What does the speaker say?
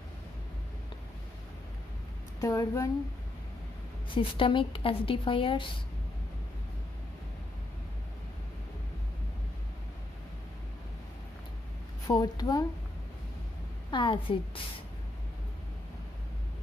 Third one, systemic acidifiers. Fourth one, acids.